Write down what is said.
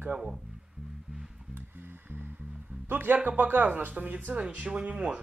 Кого. Тут ярко показано, что медицина ничего не может.